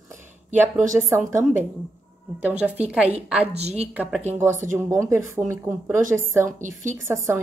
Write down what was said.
E a projeção também. Então, já fica aí a dica para quem gosta de um bom perfume com projeção e fixação.